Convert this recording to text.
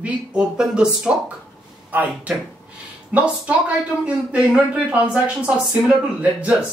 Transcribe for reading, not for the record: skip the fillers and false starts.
We open the stock item. Now stock item in the inventory transactions are similar to ledgers.